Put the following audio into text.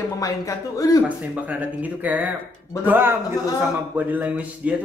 Memainkan tuh, aduh. Pas nembak nada tinggi tuh kayak bam gitu sama body language dia tuh.